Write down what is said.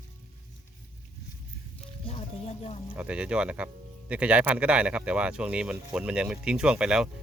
แล้วเอาแต่ยอดๆนะ เอาแต่ยอดๆนะครับจะขยายพันธุ์ก็ได้นะครับ แต่ว่าช่วงนี้มันฝนมันยังไม่ทิ้งช่วงไปแล้ว